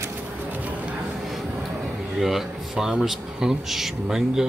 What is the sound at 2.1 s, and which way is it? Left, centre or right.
Speech, centre.